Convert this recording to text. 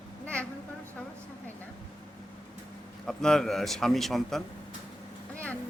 না, এখন কোনো সমস্যা হয় না। আপনার স্বামী, সন্তান? আমি।